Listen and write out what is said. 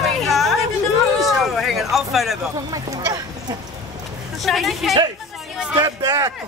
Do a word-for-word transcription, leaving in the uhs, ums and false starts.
Sure, hang on, I'll photobomb. Hey, step back.